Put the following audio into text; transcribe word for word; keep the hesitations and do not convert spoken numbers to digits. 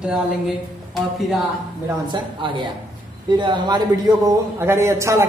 डालेंगे और फिर आ, मेरा आंसर आ गया। फिर हमारे वीडियो को अगर ये अच्छा लगा।